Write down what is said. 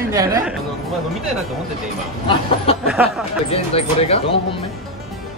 んだよね。まあ飲みたいなと思ってて今。現在これが4本目。